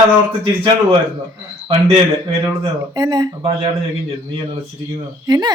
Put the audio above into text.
അതോർത്ത് ചിരിച്ചോണ്ട് പോവായിരുന്നു വണ്ടിയില് മേലോട്ട്. എന്നാ? അപ്പൊ ആ ചേട്ടൻ ചോദിക്കുകയും ചെയ്തു, നീ എന്നോട് ചിരിക്കുന്നു? എന്നാ?